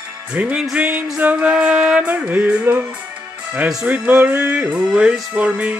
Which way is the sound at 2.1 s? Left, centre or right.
Right.